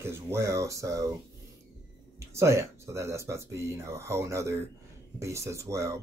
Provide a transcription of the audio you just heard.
As well. So yeah, so that's about to be, you know, a whole nother beast as well.